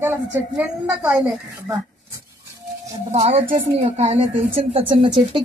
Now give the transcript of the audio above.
అసలు చెట్టు నిండా కాయలే. అబ్బా ఎంత బాగా వచ్చేసినాయి కాయలు అయితే. చిన్న చిన్న చెట్టు.